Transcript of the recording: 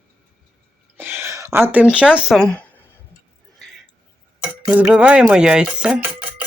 А тим часом збиваємо яйця.